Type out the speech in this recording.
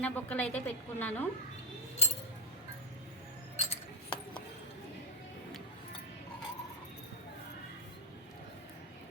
బుక్కలు అయితే పెట్టుకున్నాను.